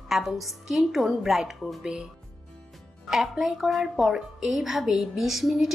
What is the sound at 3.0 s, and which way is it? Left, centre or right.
A woman's voice, centre.